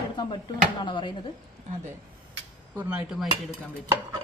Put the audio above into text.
എടുക്കാൻ പറ്റുമെന്നാണ് പറയുന്നത്? അതെ, പൂർണ്ണമായിട്ടും മാറ്റിയെടുക്കാൻ പറ്റും.